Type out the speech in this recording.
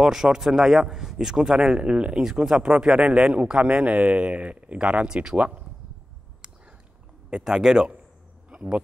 Hor sortzen da ja hizkuntza propioaren lehen ukamen garrantzitsua. Eta gero,